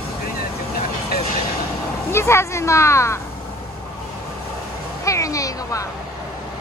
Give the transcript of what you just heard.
你才是呢，赔人家一个吧。